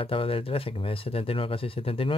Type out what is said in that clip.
La tabla del 13 que me dé 79 casi 79.